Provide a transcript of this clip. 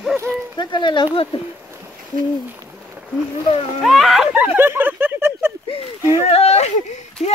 Sácale la foto.